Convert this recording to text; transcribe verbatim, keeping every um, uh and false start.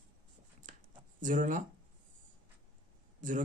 झिरोला zero.